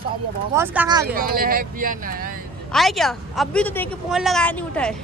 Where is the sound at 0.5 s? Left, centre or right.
Centre.